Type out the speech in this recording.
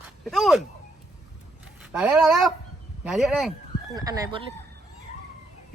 พี่ตูน ได้แล้วได้แล้วอย่าเยอะแรง อันไหนบดเลย